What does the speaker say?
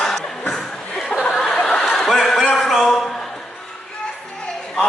Where are from?